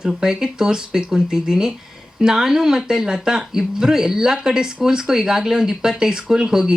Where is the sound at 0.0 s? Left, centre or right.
Centre.